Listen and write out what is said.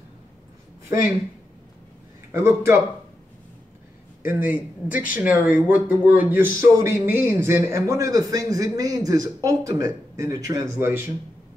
Thing. I looked up in the dictionary what the word Yesodi means, and one of the things it means is ultimate in the translation.